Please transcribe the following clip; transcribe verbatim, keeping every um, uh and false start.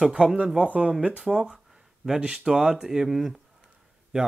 Zur kommenden Woche Mittwoch werde ich dort eben ja,